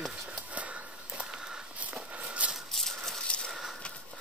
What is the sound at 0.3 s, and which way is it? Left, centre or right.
Walk, centre.